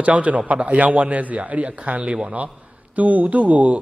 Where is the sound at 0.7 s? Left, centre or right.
Right.